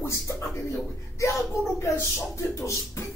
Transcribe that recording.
Will stand in your way. They are going to get something to speak.